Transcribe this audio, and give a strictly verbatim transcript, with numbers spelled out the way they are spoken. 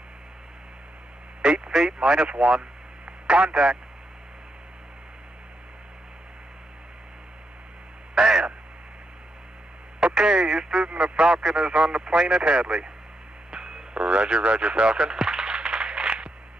Eight feet minus one. Contact. Man. Okay, Houston, the Falcon is on the plane at Hadley. Roger, roger, Falcon.